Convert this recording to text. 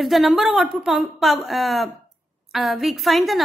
If the number of output power, we find the